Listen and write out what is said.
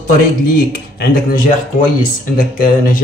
الطريق ليك، عندك نجاح كويس، عندك نجاح.